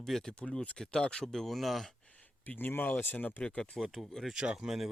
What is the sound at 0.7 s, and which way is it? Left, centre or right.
Speech, centre.